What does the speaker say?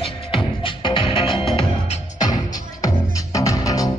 (no speech)